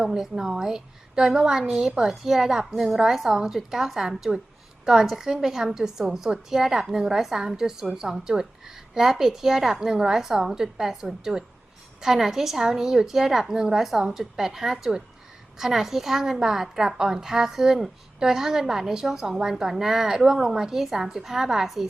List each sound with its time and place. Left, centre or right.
0.0 s a woman's voice: centre